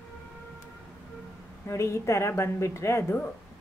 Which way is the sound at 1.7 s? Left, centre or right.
Left.